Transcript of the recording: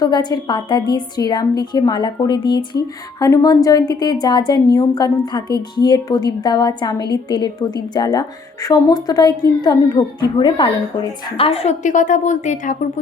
গাছের পাতা দিয়ে শ্রীরাম লিখে মালা করে দিয়েছি। হনুমান জয়ন্তীতে যা যা নিয়মকানুন থাকে, ঘিয়ের প্রদীপ দেওয়া, চামেলির তেলের প্রদীপ জ্বালা, সমস্তটাই কিন্তু আমি ভক্তি ভরে পালন করেছি। আর সত্যি কথা বলতে ঠাকুর।